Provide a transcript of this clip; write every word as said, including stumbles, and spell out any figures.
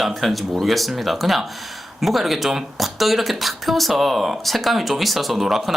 안 폈는지 모르겠습니다. 그냥 뭐가 이렇게 좀 퍼뜩 이렇게 탁 펴서 색감이 좀 있어서 노랗거나.